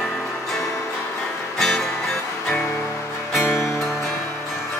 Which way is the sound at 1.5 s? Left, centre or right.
Centre.